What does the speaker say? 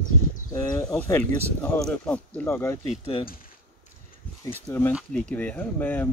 Alf Helge har laga et lite eksperiment like ved her med.